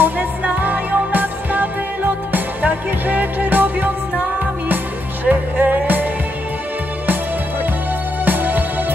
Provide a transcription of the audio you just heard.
One znają nas na wylot, takie rzeczy robią z nami, że hej.